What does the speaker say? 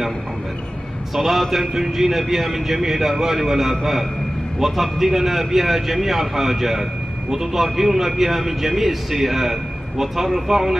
Muhammed. Salaten tuncina biha min cemi'il ahvali vel afat ve taqdi lena biha cemi'al hacat ve tutahhiruna biha min cemi'is seyyiat ve tarfa'una.